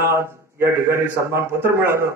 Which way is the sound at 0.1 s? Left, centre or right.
Right.